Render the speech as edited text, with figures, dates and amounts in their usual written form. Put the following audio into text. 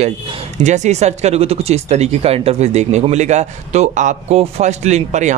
जैसे ही सर्च करोगे तो कुछ इस तरीके का इंटरफेस देखने को मिलेगा। तो आपको फर्स्ट लिंक पर यहाँ।